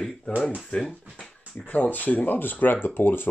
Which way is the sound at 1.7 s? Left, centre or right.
Left.